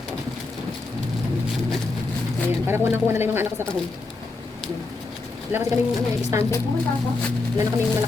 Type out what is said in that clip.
Ayan, para kuha na kuha na lang yung mga anak ko sa kahon. Ayan. Wala kasi kaming ano, eh, estante. Wala na kaming malaki.